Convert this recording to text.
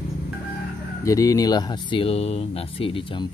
Jadi inilah hasil nasi dicampur.